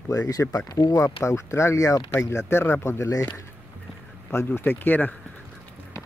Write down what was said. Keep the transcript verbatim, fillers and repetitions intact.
Puede irse para Cuba, para Australia, para Inglaterra, para donde, le, para donde usted quiera.